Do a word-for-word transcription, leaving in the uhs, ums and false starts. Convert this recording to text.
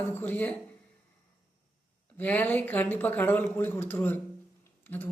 அதுக்குரிய வேலை கண்டிப்பாக கடவுள் கூலி கொடுத்துருவார். அது.